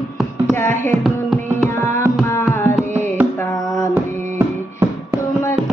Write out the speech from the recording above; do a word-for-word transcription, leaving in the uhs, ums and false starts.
चाहे दुनिया मारे ताने। तुम।